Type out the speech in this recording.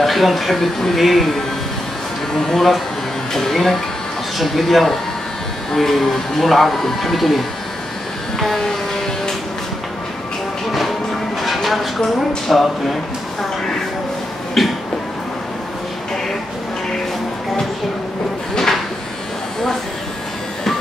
أخيرا تحب تقول إيه لجمهورك ومتابعينك على ال social media والجمهور العربي كله، تحب تقول إيه؟ أنا بشكرهم. آه تمام. على الكلام الحلو اللي هم. وبس.